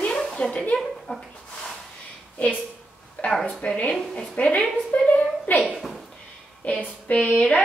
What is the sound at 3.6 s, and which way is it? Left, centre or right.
Speech, left.